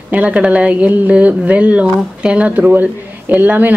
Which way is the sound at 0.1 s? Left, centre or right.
Centre.